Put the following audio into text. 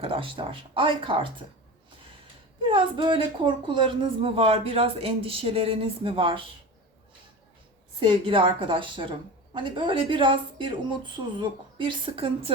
Arkadaşlar, ay kartı. Biraz böyle korkularınız mı var, biraz endişeleriniz mi var? Sevgili arkadaşlarım. Hani böyle biraz bir umutsuzluk, bir sıkıntı.